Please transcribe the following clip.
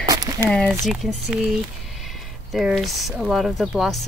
As you can see, there's a lot of the blossom.